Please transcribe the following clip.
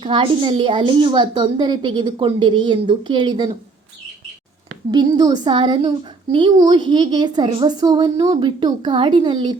ಕಾಡಿನಲ್ಲಿ ಅಲೆಯುವ ತೊಂದರೆ ತೆಗೆದುಕೊಂಡಿರಿ ಎಂದು ಕೇಳಿದನು. ಬಿಂದುಸಾರನು, ನೀವು ಹೀಗೆ ಸರ್ವಸ್ವವನ್ನೂ ಬಿಟ್ಟು ಕಾಡಿನಲ್ಲಿ.